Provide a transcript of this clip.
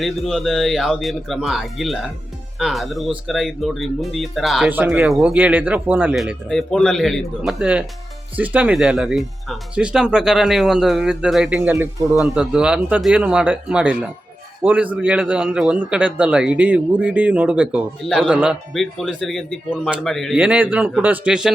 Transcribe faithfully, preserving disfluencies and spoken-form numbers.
ಹೇಳಿದ್ರು ಅದ ಯಾವ್ದೇನು ಕ್ರಮ ಆಗಿಲ್ಲ. ಹಾ, ಅದ್ರಗೋಸ್ಕರ ಇದು ನೋಡ್ರಿ, ಮುಂದೆ ಈ ತರ. ಸ್ಟೇಷನ್ಗೆ ಹೋಗಿ ಹೇಳಿದ್ರೆ, ಫೋನಲ್ಲಿ ಹೇಳಿದ್ರೆ? ಫೋನಲ್ಲಿ ಹೇಳಿದ್ದು. ಮತ್ತೆ ಸಿಸ್ಟಮ್ ಇದೆ ಅಲ್ಲ ರೀ? ಹಾ. ಸಿಸ್ಟಮ್ ಪ್ರಕಾರ ನೀವು ಒಂದು ವಿವಿಧ ರೈಟಿಂಗಲ್ಲಿ ಕೊಡುವಂಥದ್ದು ಅಂಥದ್ದು ಏನು ಮಾಡ ಮಾಡಿಲ್ಲ. ಪೊಲೀಸರಿಗೆ ಹೇಳಿದ ಅಂದರೆ ಒಂದು ಕಡೆದ್ದಲ್ಲ, ಇಡೀ ಊರಿಡೀ ನೋಡಬೇಕು ಅವರು. ಇಲ್ಲ. ಹೌದಲ್ಲ? ಬೀಟ್ ಪೊಲೀಸರಿಗೆ ಅಂತ ಫೋನ್ ಮಾಡಿ ಮಾಡಿ ಹೇಳಿ. ಏನೇ ಇದ್ರೂ ಕೂಡ ಸ್ಟೇಷನ್.